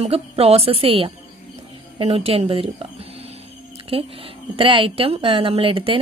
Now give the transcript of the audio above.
നമുക്ക് പ്രോസസ്സ് ചെയ്യാം. 880 രൂപ. ഓക്കെ, ഇത്ര ഐറ്റം നമ്മൾ എടുത്തതിന്.